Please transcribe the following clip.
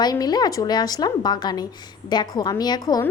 সবাই মিলে চলে আসলাম বাগানে। দেখো আমি এখন।